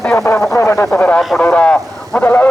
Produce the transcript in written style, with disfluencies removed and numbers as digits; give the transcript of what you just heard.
முக்கிரவண்டியத்தவர் ஆப்பனூரா. முதலாவது.